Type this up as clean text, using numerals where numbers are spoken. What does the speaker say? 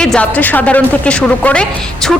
যাত্রী সাধারণ থেকে শুরু করে ছোট।